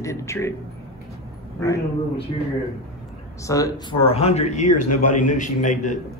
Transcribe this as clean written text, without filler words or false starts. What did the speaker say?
Did the trick. Right. A little sugar. So for 100 years, nobody knew she made the.